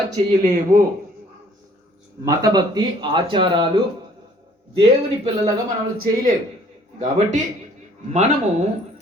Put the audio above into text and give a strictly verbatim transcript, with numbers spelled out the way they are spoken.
చేయలేవు. మతభక్తి, ఆచారాలు దేవుని పిల్లలుగా మనల్ని చేయలేవు. కాబట్టి మనము.